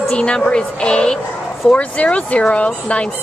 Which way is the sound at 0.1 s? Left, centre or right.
Centre.